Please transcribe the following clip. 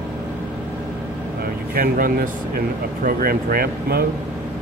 You can run this in a programmed ramp mode.